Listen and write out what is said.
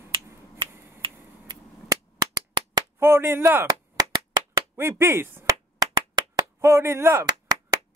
Fall in love with peace. Fall in love.